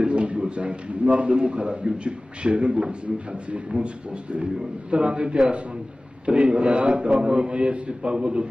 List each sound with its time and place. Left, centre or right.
0.0 s a man's voice: right